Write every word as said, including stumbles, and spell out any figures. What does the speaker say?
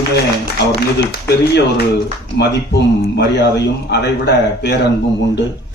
அவர் மீது பெரிய ஒரு மதிப்பும் மரியாதையும் அதைவிட பேரன்பும் உண்டு.